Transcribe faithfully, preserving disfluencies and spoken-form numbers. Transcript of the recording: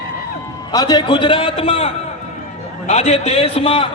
આજે ગુજરાતમાં, આજે દેશમાં.